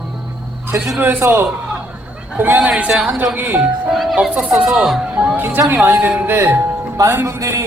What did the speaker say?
제주도에서 공연을 이제 한 적이 없었어서 긴장이 많이 되는데 많은 분들이.